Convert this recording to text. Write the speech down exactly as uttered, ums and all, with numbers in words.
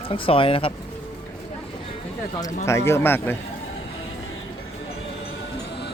ทั้งซอยนะครับ ขายเยอะมากเลย